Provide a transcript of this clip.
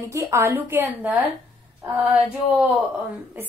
कि आलू के अंदर जो।